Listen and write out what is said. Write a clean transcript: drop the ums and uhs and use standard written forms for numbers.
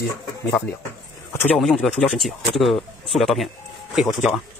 没法分离。除胶我们用这个除胶神器和这个塑料刀片配合除胶啊。